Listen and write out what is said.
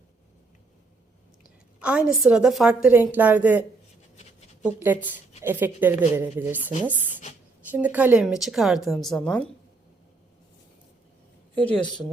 Aynı sırada farklı renklerde buklet efektleri de verebilirsiniz. Şimdi kalemimi çıkardığım zaman görüyorsunuz.